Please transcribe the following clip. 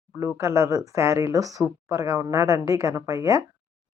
Blue colour శారీలో సూపర్గా ఉన్నాడండి గణపయ్య.